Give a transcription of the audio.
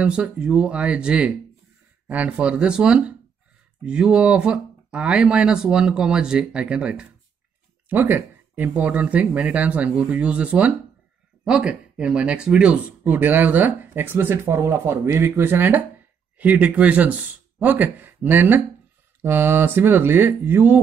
Times uij, and for this one u of I minus 1 comma j I can write. Okay, important thing, many times I'm going to use this one, okay, in my next videos to derive the explicit formula for wave equation and heat equations. Okay, then similarly u